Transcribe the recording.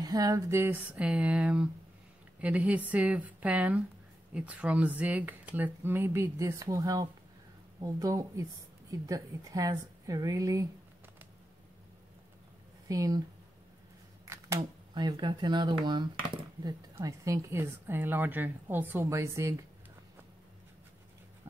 I have this adhesive pen. It's from Zig. Maybe this will help, although it has a really thin. No, I've got another one that I think is a larger, also by Zig.